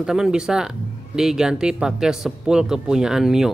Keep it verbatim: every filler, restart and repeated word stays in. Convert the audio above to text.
Teman-teman bisa diganti pakai sepul kepunyaan Mio.